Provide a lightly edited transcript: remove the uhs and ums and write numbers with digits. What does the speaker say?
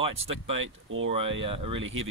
Light stickbait or a really heavy